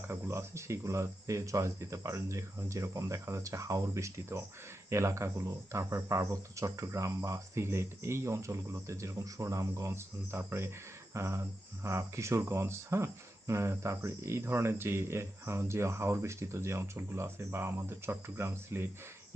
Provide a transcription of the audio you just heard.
এলাকাগুলো আছে সেইগুলোতে চয়েস দিতে পারেন। যেখানে যেরকম দেখা যাচ্ছে হাওর বেষ্টিত এলাকাগুলো, তারপরে পার্বত্য চট্টগ্রাম বা সিলেট এই অঞ্চলগুলোতে, যেরকম সুনামগঞ্জ, তারপরে কিশোরগঞ্জ, হ্যাঁ, তারপরে এই ধরনের যে যে হাওর বেষ্টিত যে অঞ্চলগুলো আছে বা আমাদের চট্টগ্রাম, সিলেট।